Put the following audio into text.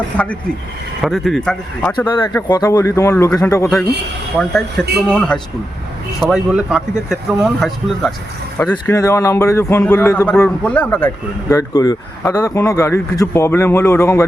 33। 33। 33। আচ্ছা দাদা, একটা কথা বলি, তোমার লোকেশনটা কোথায় গো? কন্টাই ক্ষেত্রমোহন হাই স্কুল, সবাই বললে কাঁথিতে ক্ষেত্রমোহন হাই স্কুলের কাছে। আচ্ছা, স্ক্রিনে দেওয়া নাম্বারে যে ফোন করলে তো পুরো ফোন করলে আমরা গাইড করে নেব। গাইড করবে। আর দাদা, কোনো গাড়ির কিছু প্রবলেম হলে ওরকম গাড়ি।